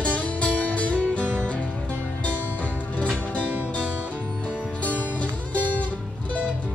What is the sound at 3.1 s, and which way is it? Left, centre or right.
Music, left.